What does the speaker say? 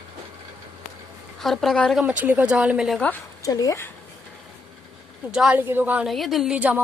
हर प्रकार का मछली का जाल मिलेगा। चलिए, जाल की दुकान है ये, दिल्ली जामा।